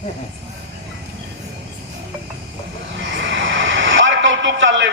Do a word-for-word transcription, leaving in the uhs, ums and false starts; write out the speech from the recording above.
फार कौतुक चाललंय.